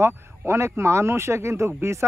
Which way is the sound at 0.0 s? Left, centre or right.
Right.